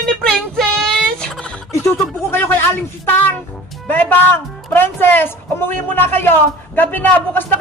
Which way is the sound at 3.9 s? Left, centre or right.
Left.